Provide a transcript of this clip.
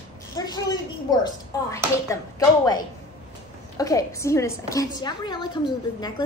Literally the worst. Oh, I hate them. Go away. Okay, see you in a second. Gabriella comes with a necklace.